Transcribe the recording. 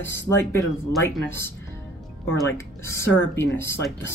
A slight bit of lightness or like syrupiness, like the